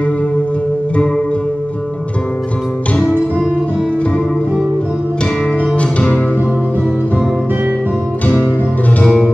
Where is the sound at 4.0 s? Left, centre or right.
Left.